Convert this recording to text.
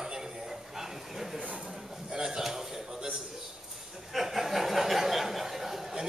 Indiana. And I thought, okay, well, this is... And